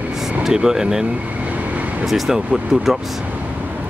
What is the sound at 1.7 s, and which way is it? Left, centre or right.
Vehicle, right.